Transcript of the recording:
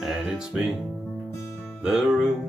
And it's been the room.